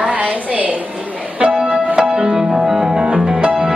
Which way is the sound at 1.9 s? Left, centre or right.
Right.